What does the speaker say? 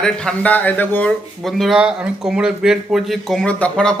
আরে ঠান্ডা, এই দেখো বন্ধুরা, আমি কোমরে বেল্ট পরেছি, কোমরে দফা।